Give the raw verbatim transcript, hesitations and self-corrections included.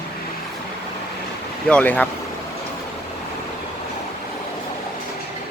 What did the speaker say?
ยอดเลยครับ